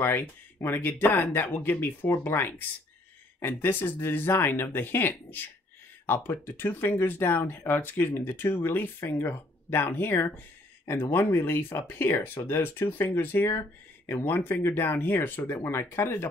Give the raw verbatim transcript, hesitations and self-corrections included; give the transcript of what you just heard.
Way. When I get done, that will give me four blanks. And this is the design of the hinge. I'll put the two fingers down, uh, excuse me, the two relief finger down here and the one relief up here. So there's two fingers here and one finger down here, so that when I cut it